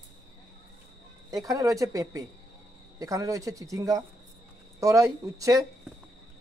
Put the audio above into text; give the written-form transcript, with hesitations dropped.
এখানে রয়েছে পেঁপে, এখানে রয়েছে চিচিঙ্গা, তরাই, উচ্ছে।